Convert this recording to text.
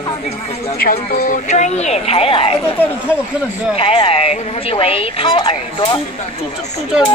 成都专业采耳，采耳即为掏耳朵。